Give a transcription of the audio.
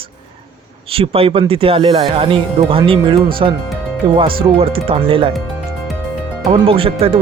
शिपाई पण तिथे आलेला आहे आणि दोघांनी मिळून ते वासरू वरती ताणलेलं आहे. आपण बघू शकता ते.